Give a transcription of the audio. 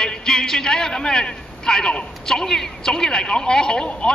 完全就係一個咁嘅態度。總結嚟講，我好我。